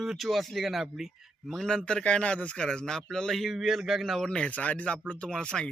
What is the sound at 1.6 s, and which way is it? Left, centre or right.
Speech, centre.